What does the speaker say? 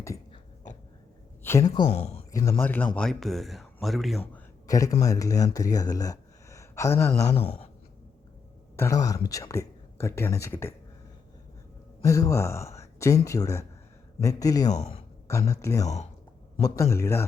எனக்கும் இந்த மாதிரிலாம் வாய்ப்பு மறுபடியும் கிடைக்குமா இல்லையான்னு தெரியாதுல்ல. அதனால் நானும் தடவ ஆரம்பித்தேன். அப்படியே கட்டி அணைச்சிக்கிட்டு மெதுவாக ஜெயந்தியோட நெத்திலையும் கன்னத்துலேயும் முத்தங்கள் இட.